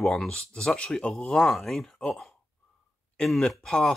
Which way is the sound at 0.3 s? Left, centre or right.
Centre.